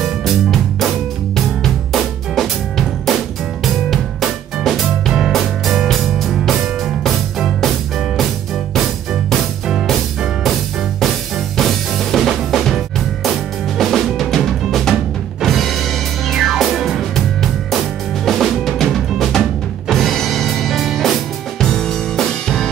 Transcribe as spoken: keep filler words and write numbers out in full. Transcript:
(no speech)